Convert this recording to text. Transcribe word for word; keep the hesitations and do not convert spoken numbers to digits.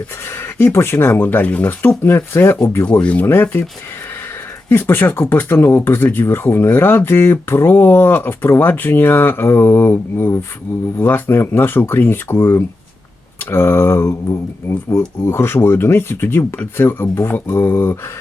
І починаємо далі. Наступне — це обігові монети. І спочатку постанова Президії Верховної Ради про впровадження е, власне нашої української е, грошової одиниці. Тоді це був.